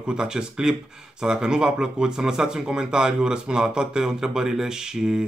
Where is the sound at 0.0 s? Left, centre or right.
Centre.